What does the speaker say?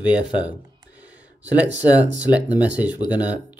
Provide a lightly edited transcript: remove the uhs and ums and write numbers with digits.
VFO. So let's select the message we're going to